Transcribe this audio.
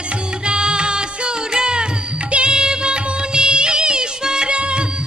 ಸುರಾಸುರ ದೇವ ಮುನೀಶ್ವರ.